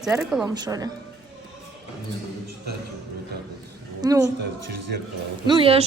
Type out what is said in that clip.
Зеркалом, що ли? Не, надо читать вот так вот. Вот Ну. Читать через зеркало. Вот. Ну, я ж.